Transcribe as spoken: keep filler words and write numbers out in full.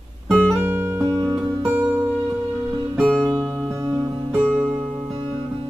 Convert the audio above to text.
(no speech)